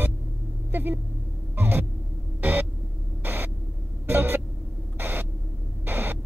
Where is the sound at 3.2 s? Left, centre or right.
Right.